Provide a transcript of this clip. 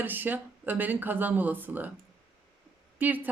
Yarışı Ömer'in kazanma olasılığı. Bir